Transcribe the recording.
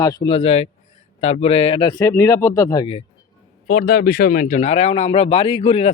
শোনা যায়, তারপরে একটা সেফ নিরাপত্তা থাকে, পর্দার বিষয় মেনটেন। আর এখন আমরা বাড়ি করি।